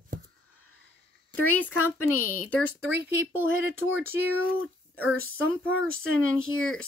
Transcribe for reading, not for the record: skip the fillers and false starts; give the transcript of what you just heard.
Three's company. There's three people headed towards you, or some person in here.